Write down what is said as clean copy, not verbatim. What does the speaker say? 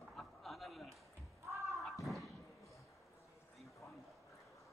No. Ain't funny.